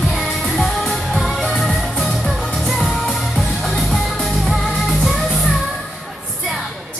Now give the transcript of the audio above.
너무 빨라. 오늘 밤은 하셨어. Stop.